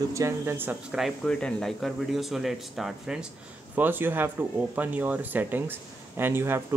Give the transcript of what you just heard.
Channel, then subscribe to it and like our video. So let's start, friends. First you have to open your settings and you have to